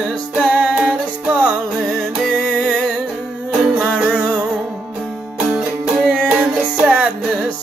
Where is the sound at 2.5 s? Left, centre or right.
Centre.